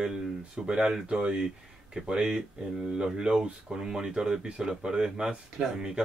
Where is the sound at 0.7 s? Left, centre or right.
Centre.